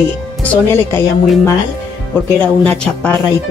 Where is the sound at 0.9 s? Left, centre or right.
Centre.